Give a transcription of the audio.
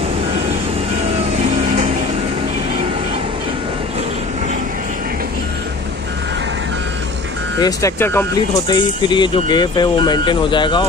ये structure complete होते ही फिर ये जो गैप है वो मेंटेन हो जाएगा।